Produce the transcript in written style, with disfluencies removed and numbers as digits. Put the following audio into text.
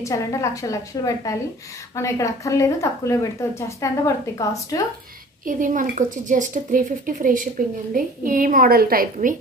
చేయించాలంటే లక్షలు లక్షలు పెట్టాలి. మనం ఇక్కడ అక్కర్లేదు, తక్కువలో పెడితే వచ్చేస్తే. ఎంత పడుతుంది కాస్ట్? ఇది మనకు వచ్చి just 350 free shipping అండి. ఈ మోడల్ టైప్వి.